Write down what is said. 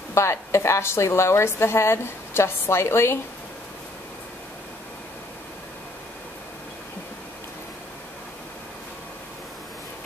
But if Ashley lowers the head just slightly,